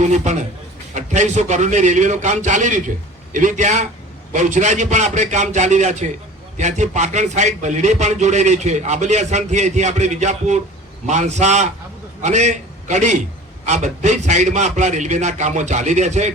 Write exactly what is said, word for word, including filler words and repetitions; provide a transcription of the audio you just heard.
પણ અઠ્યાવીસો કરોડની રેલવેનું કામ ચાલી રહ્યું છે. એવી ત્યાં બહુચરાજી પણ આપણે કામ ચાલી રહ્યા છે. ત્યાંથી પાટણ સાઈડ બલડી પણ જોડાઈ રહી છે. આંબલિયાસણથી અહીંથી આપણે વિજાપુર, માનસા અને કડી, આ બધી સાઈડમાં આપણા રેલવેના કામો ચાલી રહ્યા છે.